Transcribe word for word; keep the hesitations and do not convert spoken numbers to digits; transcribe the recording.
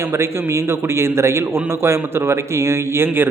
வரைக்கும் இயங்கக்கூடிய இந்த ரயில் ஒன்று கோயம்புத்தூர் வரைக்கும் இயங்கி.